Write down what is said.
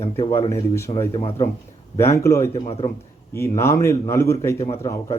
ఎంత ఇవ్వాలనేది విషయంలో అయితే మాత్రం బ్యాంకులో అయితే మాత్రం ఈ నామినీలు నలుగురికి అయితే మాత్రం అవకాశం.